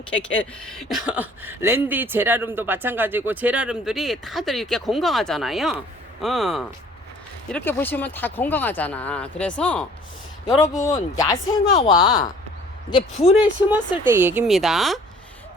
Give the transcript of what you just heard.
이렇게 랜디 제라름도 마찬가지고 제라름들이 다들 이렇게 건강하잖아요. 이렇게 보시면 다 건강하잖아. 그래서 여러분 야생화와 이제 분에 심었을 때 얘기입니다.